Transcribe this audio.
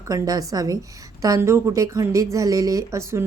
अखंड असावे. तांदूळ कुठे खंडित झालेले असू.